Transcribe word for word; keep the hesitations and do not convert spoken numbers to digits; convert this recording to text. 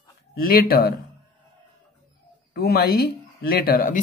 Letter, to my letter. अब।